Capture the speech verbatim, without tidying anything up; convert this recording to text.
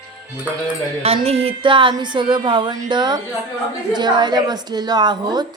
आणि इथं आम्ही सगळं भावंड जेवायला बसलेलो आहोत.